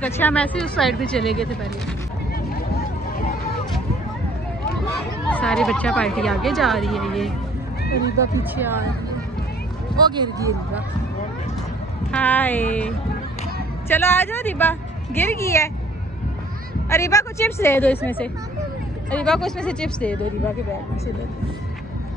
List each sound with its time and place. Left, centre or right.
0.0 s speech: centre
3.3 s a sound: left
5.3 s speech: centre
7.8 s speech: left
9.9 s speech: centre
12.1 s speech: centre
16.9 s a woman's voice: centre